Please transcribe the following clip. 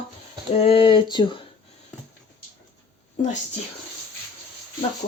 цю на стіл. На.